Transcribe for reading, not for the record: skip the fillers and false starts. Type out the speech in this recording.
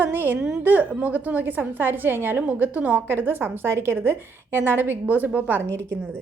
വന്ന് എന്ത് മുഖത്ത് നോക്കി സംസാരിച്ചു കഴിഞ്ഞാലും മുഖത്ത് നോക്കരുത്, സംസാരിക്കരുത് എന്നാണ് ബിഗ് ബോസ് ഇപ്പോൾ പറഞ്ഞിരിക്കുന്നത്.